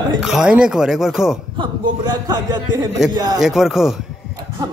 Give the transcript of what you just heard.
खाए ना एक बार, एक बार खो। हम गोबरा खा जाते हैं भैया। एक बार खो।